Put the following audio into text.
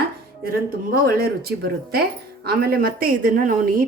ಇದರಿಂದ ತುಂಬ ಒಳ್ಳೆ ರುಚಿ ಬರುತ್ತೆ. ಆಮೇಲೆ ಮತ್ತೆ ಇದನ್ನು ನಾವು ನೀಟಾಗಿ.